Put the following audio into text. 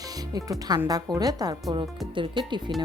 একটু ঠান্ডা করে তারপর ওদেরকে টিফিনে।